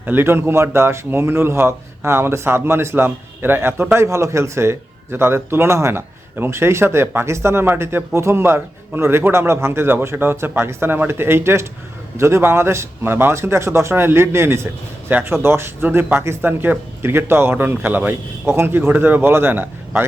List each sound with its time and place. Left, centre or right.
0.0 s a man's voice: right